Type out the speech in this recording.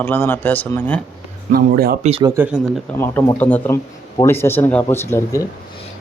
நான் பேசுகிறேங்க. நம்மளுடைய ஆஃபீஸ் லொக்கேஷன் திண்டுக்கல் மாவட்டம் ஒட்டன்சத்திரம் போலீஸ் ஸ்டேஷனுக்கு ஆப்போசிட்டில் இருக்குது.